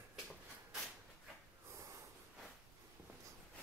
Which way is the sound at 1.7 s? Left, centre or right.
Right.